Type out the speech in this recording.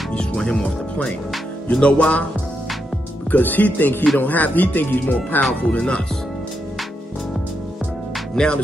We just want him off the plane. You know why? Because he think he don't have, he think he's more powerful than us. Now the